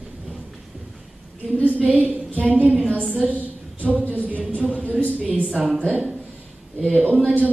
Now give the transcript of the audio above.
Gündüz Bey kendine münhasır, çok düzgün, çok dürüst bir insandı. Onunla